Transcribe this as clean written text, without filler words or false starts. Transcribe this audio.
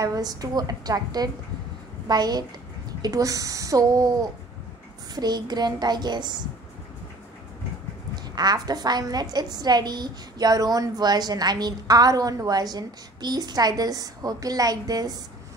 I was too attracted by it. It was so fragrant, I guess. After 5 minutes, it's ready. Your own version, I mean our own version. Please try this. Hope you like this.